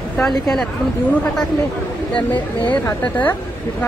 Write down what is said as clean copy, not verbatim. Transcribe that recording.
ඉතාලිය කියන්නේ ඇත්තටම දියුණු රටක් නේ. දැන් මේ රටට පිට.